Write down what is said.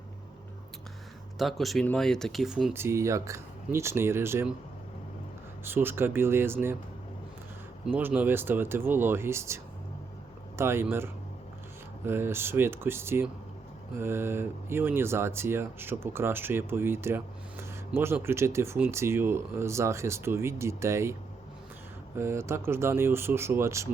Також він має такі функції, як нічний режим, сушка білизни, можна виставити вологість, таймер, швидкості, іонізація, що покращує повітря. Можна включити функцію захисту від дітей. Також даний осушувач.